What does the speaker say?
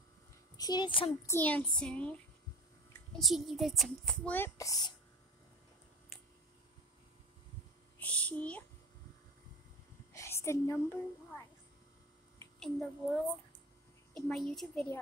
She did some dancing, and she did some flips. She is the number one in the world in my YouTube video.